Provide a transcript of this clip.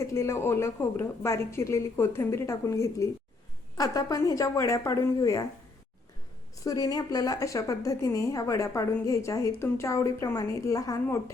घेतलेलं ओलं खोबरं, बारीक चिरलेली कोथिंबीर टाकून घेतली. आता आपण ह्याच्या वड्या पाडून घेऊया. सुरीने आपल्याला अशा पद्धतीने ह्या वड्या पाडून घ्यायच्या आहेत. तुमच्या आवडीप्रमाणे लहान मोठ्या.